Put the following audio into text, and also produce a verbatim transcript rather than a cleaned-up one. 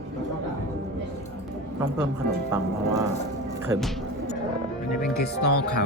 ต้องเพิ่มขนมปังเพราะว่าเค็ม อันนี้เป็นคริสตัลคา